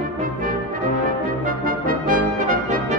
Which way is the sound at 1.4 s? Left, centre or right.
Right.